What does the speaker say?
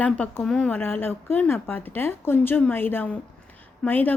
எல்லா பக்கமும் வர அளவுக்கு நான் பார்த்துட்டேன். கொஞ்சம் மைதா.